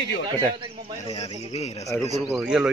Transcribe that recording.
कटे? अरे यार, ये भी रुको, रुको, ये लो।